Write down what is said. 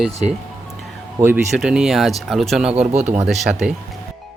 হয়েছে, ওই বিষয়টা নিয়ে আজ আলোচনা করব তোমাদের সাথে।